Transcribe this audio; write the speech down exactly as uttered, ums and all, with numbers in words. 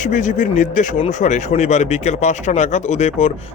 বিজেপির নির্দেশ অনুসারে শনিবার বিকেল পাঁচটা নাগাদ উদয়পুর।